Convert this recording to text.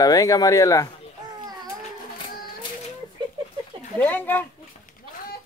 Venga, Mariela. Venga.